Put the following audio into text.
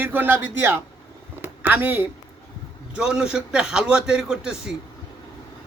দীর্ঘ নাভি দিয়া আমি যৌন শক্তির হালুয়া তৈরি করতেছি।